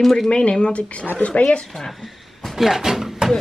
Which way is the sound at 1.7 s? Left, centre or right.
Centre.